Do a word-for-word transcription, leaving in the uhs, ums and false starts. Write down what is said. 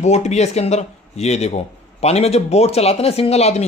Boat भी है इसके अंदर। ये देखो पानी में जो बोट चलाते हैं ना सिंगल आदमी।